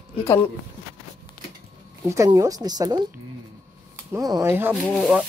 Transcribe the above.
You can use this salon? No, I have.